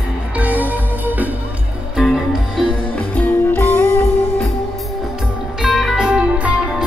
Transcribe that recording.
(no speech)